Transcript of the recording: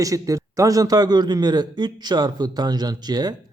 Eşittir. Tanjant A gördüğüm yere 3 çarpı tanjant C.